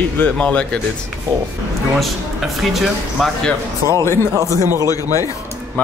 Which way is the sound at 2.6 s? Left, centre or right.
Centre.